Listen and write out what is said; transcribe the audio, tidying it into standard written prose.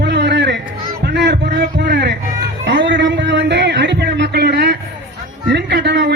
போல வராரு, பண்ணையார் போறாரு. அவரு நம்ம வந்து அடிப்படை மக்களோட மின் கட்டண.